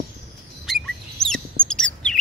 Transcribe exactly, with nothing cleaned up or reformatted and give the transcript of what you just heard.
(no speech)